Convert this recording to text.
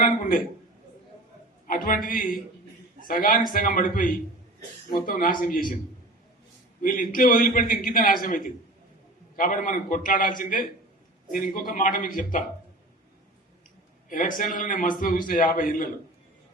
ఉండే అటువంటిది సగానికి సగం పడిపోయి మొత్తం నాశనం చేసింది. వీళ్ళు ఇట్లే వదిలిపెడితే ఇంకింత నాశనం అవుతుంది. కాబట్టి మనం కొట్లాడాల్సిందే. నేను ఇంకొక మాట మీకు చెప్తా. ఎలక్షన్లలో నేను మస్తు చూసిన 50 ఏళ్లలో.